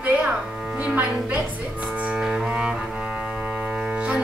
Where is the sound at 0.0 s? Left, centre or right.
Centre.